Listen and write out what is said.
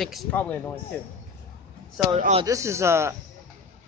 It's probably annoying too. So this is.